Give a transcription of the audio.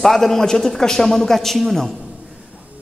Espada não adianta ficar chamando gatinho, não.